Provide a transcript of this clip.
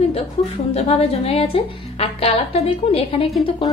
কিন্তু খুব সুন্দরভাবে জমে গেছে। আর কালারটা দেখুন, এখানে কিন্তু কোনো